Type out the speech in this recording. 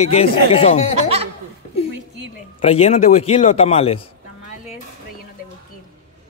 ¿Qué son? Güisquiles. ¿Rellenos de güisquil o tamales? Tamales rellenos de güisquil.